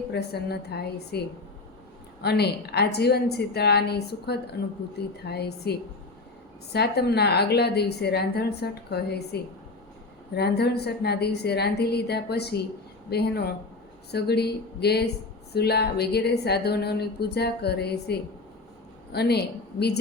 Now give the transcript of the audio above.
પ્રસન્ન થાય છે અને આજીવન શીતળાની સુખદ અનુભૂતિ થાય છે. સાતમના આગલા દિવસે રાંધણછઠ કહે છે. રાંધણછઠના દિવસે રાંધી લીધા પછી બહેનો સગડી, ગેસ, ચૂલા વગેરે સાધનોની પૂજા કરે છે અને બીજે.